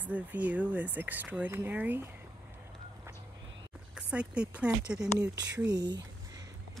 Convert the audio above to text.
The view is extraordinary. Looks like they planted a new tree.